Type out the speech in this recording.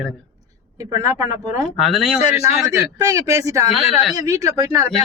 இப்போ என்ன பண்ண போறோம்? அதுலயும் சரி, நான் வந்து இப்போ இங்க பேசிட்டேன். அதனால ரவியை வீட்டுல போயிட்டு நான் அதை.